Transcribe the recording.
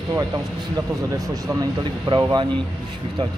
To, ať tam zkusím dát to ZF, že tam není tolik upravování, když bych tam.